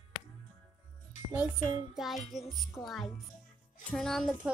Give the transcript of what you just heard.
Make sure you guys subscribe. Turn on the post.